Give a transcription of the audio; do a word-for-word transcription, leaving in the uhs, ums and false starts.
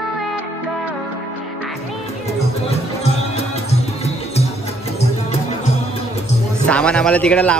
सामान आम्हाला तिकडे लाव.